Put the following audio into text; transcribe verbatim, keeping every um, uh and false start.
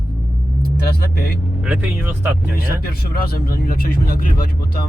Teraz lepiej. Lepiej niż ostatnio, nie? Niż za pierwszym razem, zanim zaczęliśmy nagrywać, bo tam.